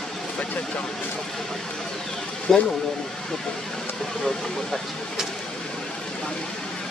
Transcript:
បាច់ចង់ នៅនោះ។